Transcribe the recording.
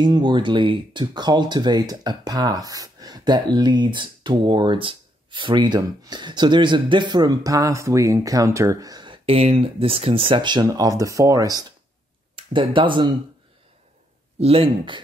Inwardly to cultivate a path that leads towards freedom. So there is a different path we encounter in this conception of the forest that doesn't link.